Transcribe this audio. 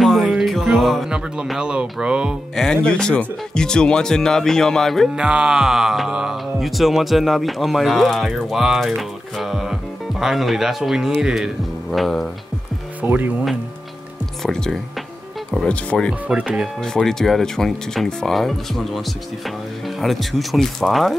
My God. Numbered LaMelo, bro. And Yuta. Yuta Watanabe on my wrist. Nah. Yuta Watanabe on my wrist. Nah, you're wild, cuh. Finally, that's what we needed. Bruh. 41. 43. Or it's 40. Oh, 43, yeah, 43. 43 out of 20, 225. This one's 165. Out of 225?